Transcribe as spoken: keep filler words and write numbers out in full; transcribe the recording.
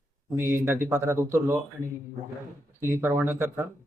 मी नदीपात्रात उतरलो आणि कुठलीही पर्वा न करता.